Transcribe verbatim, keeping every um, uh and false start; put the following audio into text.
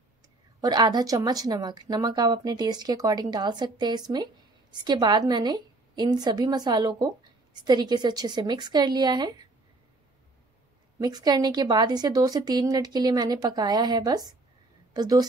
और आधा चम्मच नमक। नमक आप अपने टेस्ट के अकॉर्डिंग डाल सकते हैं इसमें। इसके बाद मैंने इन सभी मसालों को इस तरीके से अच्छे से मिक्स कर लिया है। मिक्स करने के बाद इसे दो से तीन मिनट के लिए मैंने पकाया है। बस बस दो।